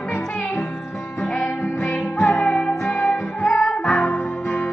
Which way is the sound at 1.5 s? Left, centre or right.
Left.